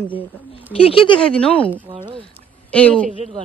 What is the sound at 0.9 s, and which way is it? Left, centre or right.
Speech, centre.